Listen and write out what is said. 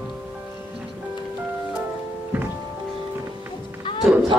Tu'm.